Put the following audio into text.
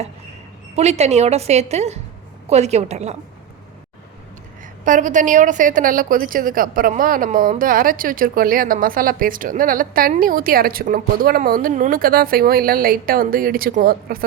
புளி தண்ணியோடு சேர்த்து கொதிக்க விட்டுறலாம். பருப்பு தண்ணியோடு சேர்த்து நல்லா கொதித்ததுக்கு அப்புறமா நம்ம வந்து அரைச்சி வச்சுருக்கோம் இல்லையா, அந்த மசாலா பேஸ்ட்டு வந்து நல்லா தண்ணி ஊற்றி அரைச்சிக்கணும். பொதுவாக நம்ம வந்து நுணுக்க தான் செய்வோம், இல்லை லைட்டாக வந்து இடிச்சுக்குவோம்.